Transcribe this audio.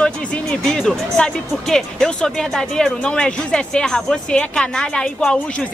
Desinibido, sabe por quê? Eu sou verdadeiro, não é José Serra, você é canalha igual o José.